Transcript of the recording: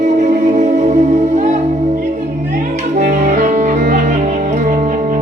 ഇത് നിയമത്തിന്.